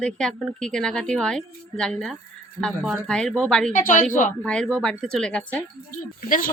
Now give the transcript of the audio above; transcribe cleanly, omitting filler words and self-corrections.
দেখি এখন কি কেনাকাটি হয় জানি না। তারপর ভাইয়ের বউ বাড়িতে চলে গেছে।